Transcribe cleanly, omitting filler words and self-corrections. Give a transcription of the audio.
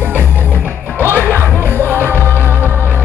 Ọlọ́run wa.